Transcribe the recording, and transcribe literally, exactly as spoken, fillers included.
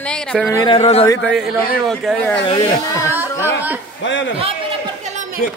Se me mira rosadita y, y lo mismo que ella le mira. No, pero porque lo